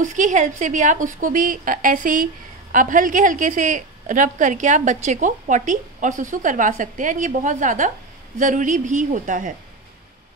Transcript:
उसकी हेल्प से भी आप उसको भी ऐसे ही आप हल्के हल्के से रब करके आप बच्चे को पॉटी और सुसु करवा सकते हैं। ये बहुत ज़्यादा ज़रूरी भी होता है।